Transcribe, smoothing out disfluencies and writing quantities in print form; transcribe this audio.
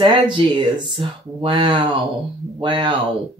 Sagittarius, wow.